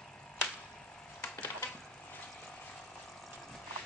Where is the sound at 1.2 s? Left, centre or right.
Left.